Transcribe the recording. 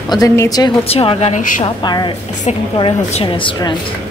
ওদের নিচে হচ্ছে অর্গানিক শপ আর সেকেন্ড ফ্লোরে হচ্ছে রেস্টুরেন্ট।